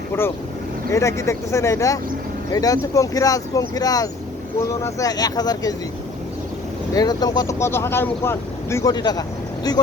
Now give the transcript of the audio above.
ওঠো। এটা কি দেখতেছেন? এটা এটা হচ্ছে পঙ্খিরাজ, পঙ্খিরাজ ওজন আছে 1000 কেজি। এটার দাম কত কত হাঁটায় মুখান? 2 কোটি টাকা, 2 কোটি।